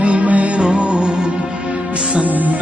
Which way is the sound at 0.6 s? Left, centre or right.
Right.